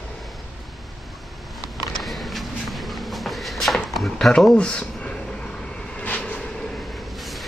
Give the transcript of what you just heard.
The pedals.